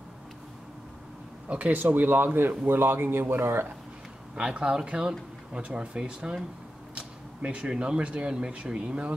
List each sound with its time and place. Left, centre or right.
1.5 s speech: right
4.4 s speech: centre